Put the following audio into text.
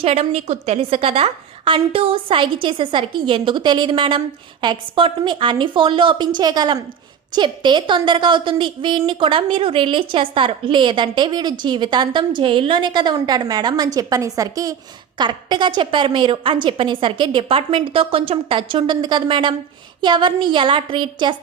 చేయడం నీకు తెలుసు కదా అంటూ సైగ చేసేసరికి, ఎందుకు తెలియదు మేడం, ఎక్స్పర్ట్ మీ అన్ని ఫోన్లు ఓపెన్ చేయగలం, చెప్తే తొందరగా అవుతుంది, వీడిని కూడా మీరు రిలీజ్ చేస్తారు, లేదంటే వీడు జీవితాంతం జైల్లోనే కదా ఉంటాడు మేడం అని చెప్పనేసరికి, కరెక్ట్గా చెప్పారు మీరు అని చెప్పనేసరికి, డిపార్ట్మెంట్తో కొంచెం టచ్ ఉంటుంది కదా మేడం, ఎవరిని ఎలా ట్రీట్ చేస్తారు.